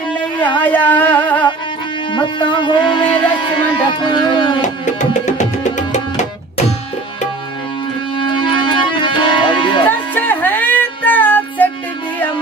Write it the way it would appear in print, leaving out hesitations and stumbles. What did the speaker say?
نہیں آیا، متاں ہوویں رش ونڈا۔ رش ہے تاں سٹ ڳیا۔